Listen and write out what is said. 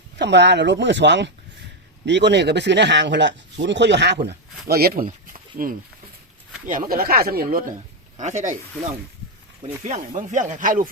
ธรรมดาแล้วรถมือสอง ดีกว่านี้ก็ไปซื้อในห้างพุ่นละศูนย์โคโยฮาพุ่นน่ะ101พุ่นน่ะ เนี่ยมันก็ราคาสำเนียงรถน่ะหาใช้ได้พี่น้อง วันนี้เฟี้ยงเบิ่งเฟี้ยงคล้ายๆลูก